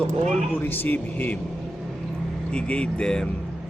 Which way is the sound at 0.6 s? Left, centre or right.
Left.